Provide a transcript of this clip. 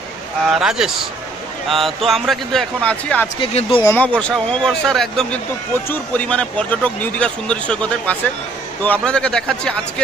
রাজেশ। তো আমরা কিন্তু এখন আছি, আজকে কিন্তু অমাবস্যার একদম কিন্তু প্রচুর পরিমাণে পর্যটক নিউ দীঘা সুন্দরী সৈকতের পাশে। তো আপনাদেরকে দেখাচ্ছি আজকে।